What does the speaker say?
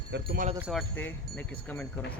तर तुम्हाला कसं वाटते नक्कीच कमेंट करून.